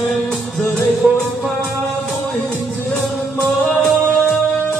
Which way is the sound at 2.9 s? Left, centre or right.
Centre.